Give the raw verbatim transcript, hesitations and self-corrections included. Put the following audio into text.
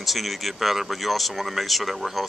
Continue to get better, but you also want to make sure that we're healthy.